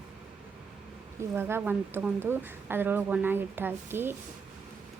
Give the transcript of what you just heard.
ಇವಾಗ ಒಂದು ತೊಗೊಂಡು ಅದ್ರೊಳಗೆ ಒಣ ಹಿಟ್ಟು ಹಾಕಿ.